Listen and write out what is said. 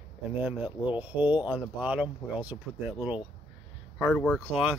And then that little hole on the bottom, we also put that little hardware cloth.